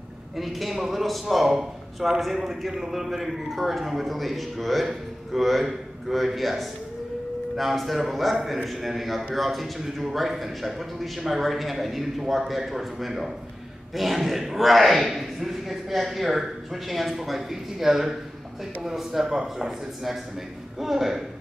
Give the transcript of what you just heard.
And he came a little slow, so I was able to give him a little bit of encouragement with the leash. Good, good, good, yes. Now instead of a left finish and ending up here, I'll teach him to do a right finish. I put the leash in my right hand. I need him to walk back towards the window. Bandit, right! And as soon as he gets back here, switch hands, put my feet together. I'll take a little step up so he sits next to me. Good.